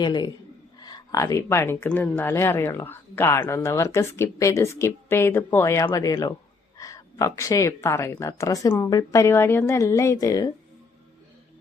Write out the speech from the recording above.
അത് ഈ പണിക്ക് നിന്നാലേ അറിയുള്ളൂ. കാണുന്നവർക്ക് സ്കിപ്പ് ചെയ്ത് സ്കിപ്പ് ചെയ്ത് പോയാൽ മതിയല്ലോ. പക്ഷേ പറയുന്ന അത്ര സിമ്പിൾ പരിപാടിയൊന്നല്ല ഇത്.